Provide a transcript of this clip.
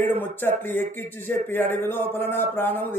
ఏడు ముచ్చట్లు ఎక్కిచ్చి చెప్పి అడవి లోపల నా ప్రాణం.